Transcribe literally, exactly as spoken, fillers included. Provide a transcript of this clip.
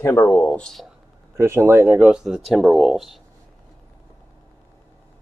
Timberwolves. Christian Laettner goes to the Timberwolves.